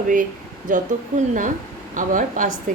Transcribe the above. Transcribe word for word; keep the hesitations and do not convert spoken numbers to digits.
হবে যতক্ষণ না আবার পাঁচ থেকে।